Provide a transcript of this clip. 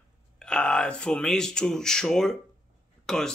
For me, it's too short because